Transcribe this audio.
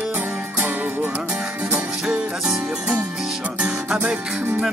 Encore forger l'acier rouge avec mes